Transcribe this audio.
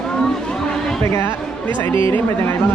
เป็นไงฮะนิสัยดีนี่เป็นยังไงบ้าง